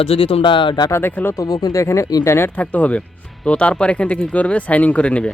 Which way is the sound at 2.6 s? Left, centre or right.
Left.